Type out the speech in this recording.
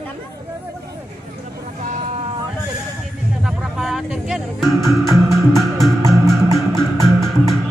Sudah berapa jerigen?